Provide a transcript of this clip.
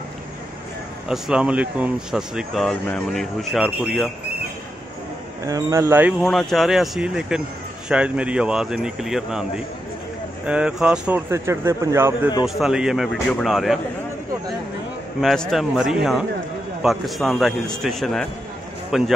السلام علیکم، ست سری اکال، میں منیر ہوشیارپوریا۔ میں لائیو ہونا چاہ رہیا سی، لیکن شاید میری آواز اینی کلیئر نہ آندی۔ خاص طور تے چڑھدے پنجاب دے دوستاں لئی ایہہ میں ویڈیو بنا رہیا۔ میں ایس ٹائم مری ہاں، پاکستان دا ہل سٹیشن ہے۔ پنجاب۔